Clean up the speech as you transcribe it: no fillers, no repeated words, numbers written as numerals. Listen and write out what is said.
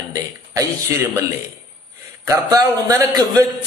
ഐശ്വര്യമല്ലേ? കർത്താവ് നിനക്ക്.